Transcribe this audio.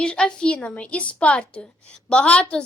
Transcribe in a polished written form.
Між Афінами і Спартою. Багато.